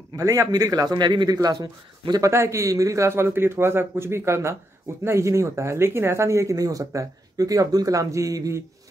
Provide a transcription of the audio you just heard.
भले ही आप middle class हो, मैं भी मिडिल क्लास हूँ, मुझे पता है कि मिडिल क्लास वालों के लिए थोड़ा सा कुछ भी करना उतना ईजी नहीं होता है, लेकिन ऐसा नहीं है कि नहीं हो सकता है, क्योंकि अब्दुल कलाम जी भी